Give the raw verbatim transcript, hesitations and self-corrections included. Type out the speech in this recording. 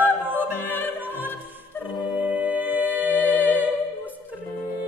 Gubernat, Trinus.